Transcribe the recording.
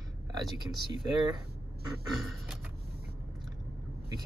As you can see there. We